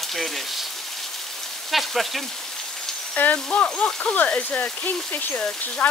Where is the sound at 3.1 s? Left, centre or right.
Left.